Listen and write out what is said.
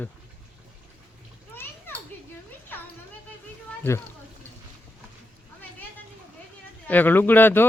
જો એક લુગડા ધો.